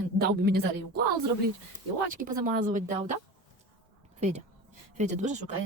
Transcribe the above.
Дав би мені зараз і укол зробити, і очки позамазувати дав, да? Федя. Федя дуже шукає.